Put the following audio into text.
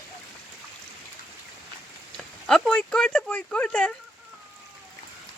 ആ പോയിക്കോട്ടെ പോയിക്കോട്ടെ.